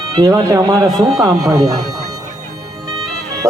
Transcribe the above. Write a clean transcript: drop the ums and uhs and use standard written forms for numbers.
એવા તે અમારે શું કામ પડ્યા?